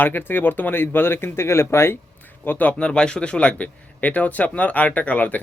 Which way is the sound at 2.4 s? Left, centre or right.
Left.